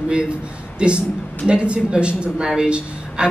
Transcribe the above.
With this negative notions of marriage. And